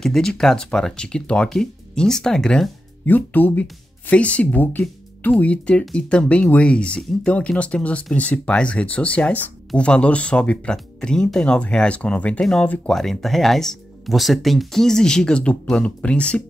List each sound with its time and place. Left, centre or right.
0.0 s speech: centre
1.5 s speech: centre
3.1 s speech: left
4.1 s speech: left
5.4 s speech: left
12.9 s speech: centre; by 16.4 s left